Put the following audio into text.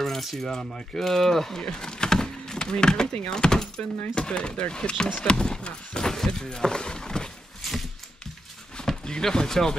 When I see that, I'm like, ugh. Yeah. I mean, everything else has been nice, but their kitchen stuff is not so good. Yeah. You can definitely tell.